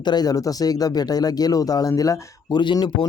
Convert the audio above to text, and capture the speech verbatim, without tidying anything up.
उतराई झालो. तसं एकदा भेटायला गेलो होतो आळंदीला. गुरुजींनी फोन.